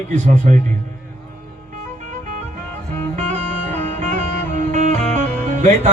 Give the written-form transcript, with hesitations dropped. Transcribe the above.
Society ગઈ.